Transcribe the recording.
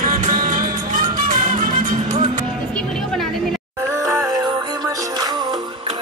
इसकी वीडियो बना दे।